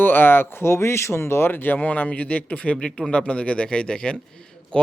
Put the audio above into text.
খুবই সুন্দর। যেমন আমি যদি একটু ফেব্রিক টোনটা আপনাদেরকে দেখাই, দেখেন।